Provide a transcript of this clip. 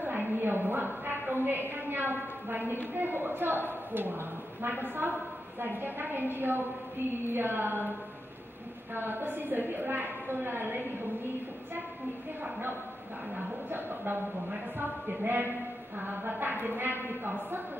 Là nhiều, đúng không ạ? Các công nghệ khác nhau và những cái hỗ trợ của Microsoft dành cho các NGO. Thì tôi xin giới thiệu lại, tôi là Lê Thị Hồng Nhi, phụ trách những cái hoạt động gọi là hỗ trợ cộng đồng của Microsoft Việt Nam. Và tại Việt Nam thì có rất